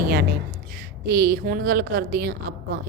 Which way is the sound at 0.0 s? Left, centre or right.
Right.